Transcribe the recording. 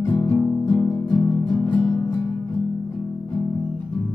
(no speech)